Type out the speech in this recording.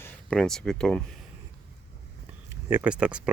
В принципі, то якось так.